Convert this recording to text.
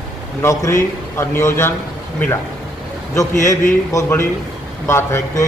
नौकरी और नियोजन मिला, जो कि ये भी बहुत बड़ी बात है।